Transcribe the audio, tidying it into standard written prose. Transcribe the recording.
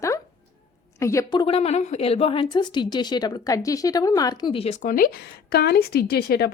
ఎప్పుడు కూడా మనం elbow hands stitch చేసేటప్పుడు, కట్ చేసేటప్పుడు మార్కింగ్ తీసేసుకోండి, కానీ స్టిచ్ చేసేటప్పుడు.